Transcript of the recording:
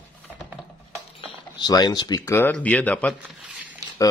Selain speaker, dia dapat